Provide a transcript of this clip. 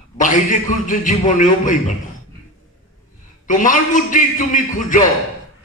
বাহিরে খুঁজতে জীবনেও পাইবা না, তোমার মধ্যেই তুমি খুঁজো।